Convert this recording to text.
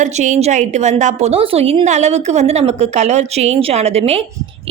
Change ஆகிட்டு வந்தால் போதும். ஸோ இந்த அளவுக்கு வந்து நமக்கு கலர் சேஞ்ச் ஆனதுமே.